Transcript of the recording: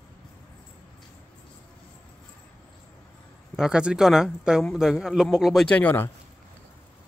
ខាស៊ីកូនណាទៅលុបមុខលុបអីចេញកូនណា។